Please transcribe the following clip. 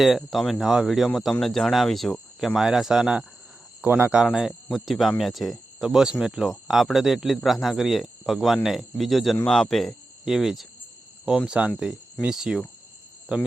તો અમે નવા વિડીયોમાં તમને જણાવીશું કે માયરા શાહના કોના કારણે મૃત્યુ પામ્યા છે. તો બસ મિત્રો, આપણે તો એટલી જ પ્રાર્થના કરીએ ભગવાનને બીજો જન્મ આપે એવી જ. ઓમ શાંતિ, મિસ you. તો.